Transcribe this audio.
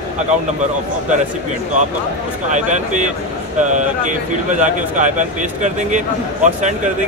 Account number of the recipient. तो आप उसका आईबैन पे के फील्ड में जाके उसका आईबैन पेस्ट कर देंगे और सेंड कर देंगे।